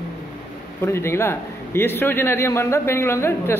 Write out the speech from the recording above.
புரிஞ்சுட்டிங்களா? Oestrogen அதிகமாக இருந்தால் பெண்கள் வந்து.